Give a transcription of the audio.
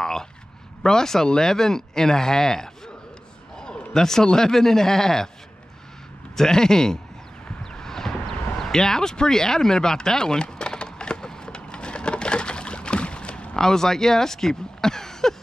Bro, that's 11 and a half. That's 11 and a half. Dang. Yeah, I was pretty adamant about that one. I was like, yeah, that's a keeper.